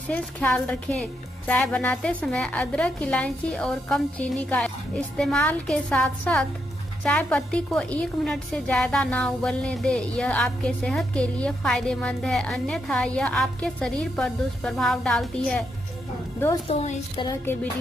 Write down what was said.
विशेष ख्याल रखें। चाय बनाते समय अदरक, इलायची और कम चीनी का इस्तेमाल के साथ साथ चाय पत्ती को 1 मिनट से ज़्यादा ना उबलने दें। यह आपके सेहत के लिए फायदेमंद है, अन्यथा यह आपके शरीर पर दुष्प्रभाव डालती है। दोस्तों, इस तरह के वीडियो।